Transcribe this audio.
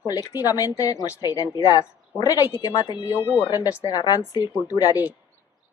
Colectivamente nuestra identidad. Horregaitik ematen diogu horrenbeste garrantzi kulturari.